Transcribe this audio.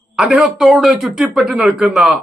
അദ്ദേഹത്തോട് ചുറ്റിപ്പറ്റി നിൽക്കുന്ന